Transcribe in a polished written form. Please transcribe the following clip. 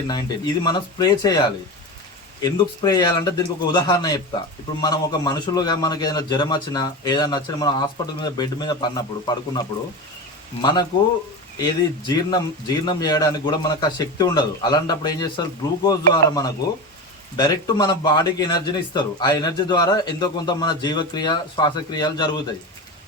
19. ఇది మనం స్ప్రే చేయాలి. ఎందుకు స్ప్రే చేయాలంటే దీనికి ఒక ఉదాహరణ చెప్తా. ఇప్పుడు మనం ఒక మనుషులుగా మనకి ఏదైనా జ్వరం వచ్చినా, ఏదైనా వచ్చినా, మనం హాస్పిటల్ మీద బెడ్ మీద పడుకున్నప్పుడు మనకు ఏది జీర్ణం చేయడానికి కూడా మనకు ఆ శక్తి ఉండదు. అలాంటప్పుడు ఏం చేస్తారు, గ్లూకోజ్ ద్వారా మనకు డైరెక్ట్ మన బాడీకి ఎనర్జీని ఇస్తారు. ఆ ఎనర్జీ ద్వారా ఎంతో కొంత మన జీవక్రియ, శ్వాసక్రియలు జరుగుతాయి.